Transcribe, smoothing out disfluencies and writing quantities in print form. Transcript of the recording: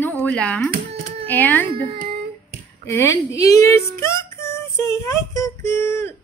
Ulam. And here's Cuckoo. Say hi, Cuckoo.